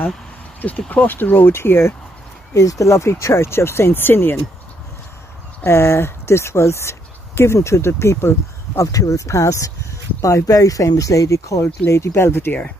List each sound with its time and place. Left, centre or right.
0.6 s speech: left
2.5 s speech: left
2.9 s speech: left
5.7 s speech: left
8.9 s speech: left
10.2 s speech: left
11.9 s speech: left